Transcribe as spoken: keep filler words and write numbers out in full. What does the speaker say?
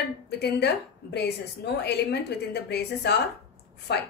Within the braces, no element within the braces are five.